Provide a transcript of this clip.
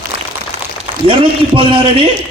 216 அடி.